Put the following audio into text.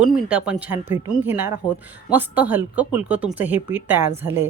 2 मिनटं आपण छान फेटून घेणार आहोत. मस्त हलकं फुलकं तुमचं हे पीठ तयार झालं आहे.